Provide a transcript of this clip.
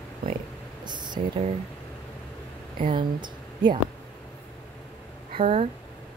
Wait, Satyr and yeah, her.